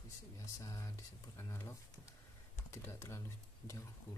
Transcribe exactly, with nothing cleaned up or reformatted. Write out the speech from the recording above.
biasa disebut analog, tidak terlalu jauh pula.